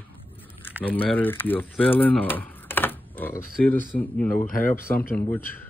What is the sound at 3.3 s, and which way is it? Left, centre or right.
Speech, left.